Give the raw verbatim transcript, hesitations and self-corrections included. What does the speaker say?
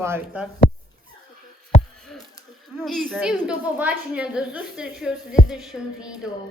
Так? Ну, все. І всім до побачення, до зустрічі у слідуючому відео.